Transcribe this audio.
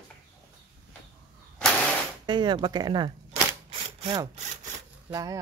Cái ba kẹ nè, thấy không? La thấy.